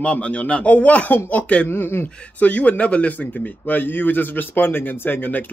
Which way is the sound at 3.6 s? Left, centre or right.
Left.